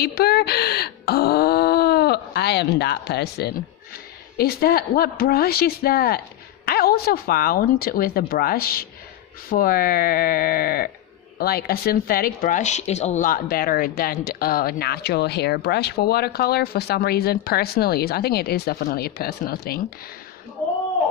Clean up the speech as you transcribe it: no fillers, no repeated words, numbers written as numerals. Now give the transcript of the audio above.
Paper? Oh, I am that person. Is that, what brush is that? I also found with a brush for like a synthetic brush is a lot better than a natural hair brush for watercolor for some reason. Personally, I think it is definitely a personal thing.